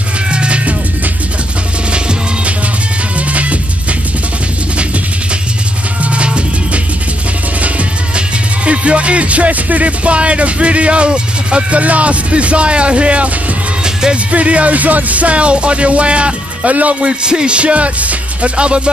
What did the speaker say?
Help that I was in a long dark tunnel. If you're interested in buying a video of The Last Desire here, there's videos on sale on your way out, along with t-shirts and other